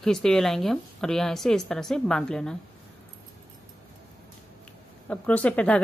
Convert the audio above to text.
खींचते हुए लाएंगे हम और यहाँ इसे इस तरह से बांध लेना है। अब क्रोशे पे धागा।